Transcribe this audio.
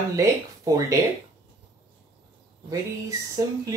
Leg folded, very simply.